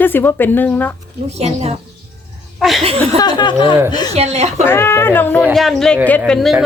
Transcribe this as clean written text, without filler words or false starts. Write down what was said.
คือสิว่าเป็นหนึ่งเนาะ หนูเขียนแล้ว เออ หนูเขียนแล้ว น้องนุ่นย่านเลข7เป็น1